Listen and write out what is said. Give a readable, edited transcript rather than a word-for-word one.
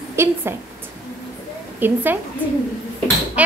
Insect. Insect.